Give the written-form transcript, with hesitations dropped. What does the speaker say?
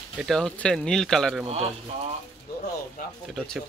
এটা হচ্ছে নীল কালারের মধ্যে আসবে। এটা হচ্ছে।